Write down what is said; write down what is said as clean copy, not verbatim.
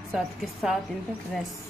साथ के साथ इन पर प्रेस।